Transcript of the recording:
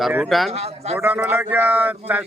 আর ভুটান? ভুটান হলো গিয়া।